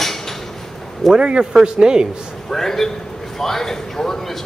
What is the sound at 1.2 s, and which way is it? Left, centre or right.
Speech, right.